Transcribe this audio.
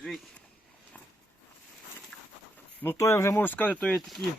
Ну то я вже можу сказати, то є такі.